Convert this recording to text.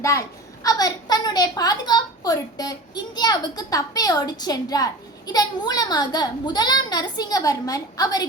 அவர் தன்னுடைய பாதுகாப்பு பொருட்டு இந்தியாவுக்கு தப்பியோடி சென்றார். இதன் மூலமாக முதலாம் நரசிங்கவர்மன் அவருக்கு